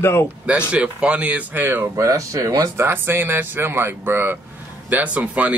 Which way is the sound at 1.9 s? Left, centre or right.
Right.